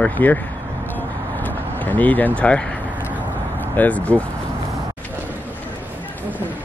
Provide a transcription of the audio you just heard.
We're here, Canadian Tire. Let's go.